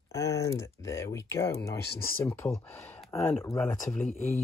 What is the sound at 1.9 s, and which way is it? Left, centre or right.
Speech, left.